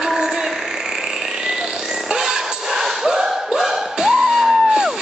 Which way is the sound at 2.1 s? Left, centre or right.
Centre.